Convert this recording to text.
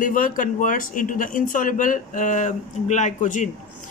Liver converts into the insoluble glycogen.